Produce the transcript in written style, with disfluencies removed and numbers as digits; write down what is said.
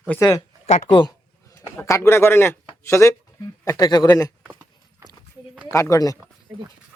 হয়েছে কাটকো কাঠ করে করে নে সজীব, একটা একটা করে নে, কাঠ করে নে।